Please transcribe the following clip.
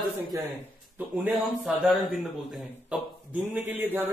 संख्याएं हैं, तो उन्हें हम साधारण भिन्न बोलते हैं। अब भिन्न के लिए ध्यान।